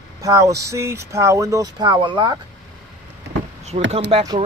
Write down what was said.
Power seats, power windows, power lock. Just want to come back around.